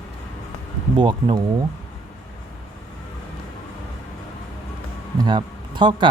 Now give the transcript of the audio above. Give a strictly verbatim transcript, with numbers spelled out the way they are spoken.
บวกหนู นะครับ เท่ากับ